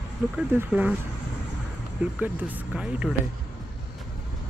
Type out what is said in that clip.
Look at this flower. Look at the sky today.